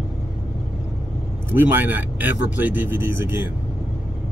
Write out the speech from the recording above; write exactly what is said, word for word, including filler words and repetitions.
We might not ever play D V Ds again.